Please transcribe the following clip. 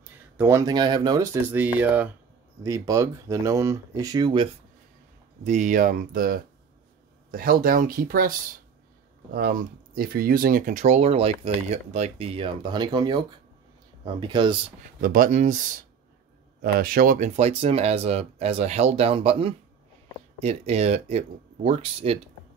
The one thing I have noticed is the bug, the known issue with the held down key press. If you're using a controller like the Honeycomb Yoke, because the buttons show up in FlightSim as a held down button, it works. It